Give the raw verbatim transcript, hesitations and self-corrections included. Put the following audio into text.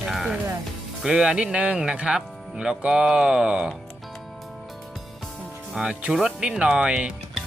อ่า เกลือ เกลือนิดนึงนะครับ แล้วก็ อ่าชูรสนิดหน่อย